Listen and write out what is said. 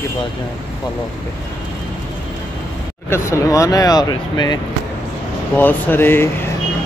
के बाद जाएँ फॉलो अप पे। का सलमान है और इसमें बहुत सारे।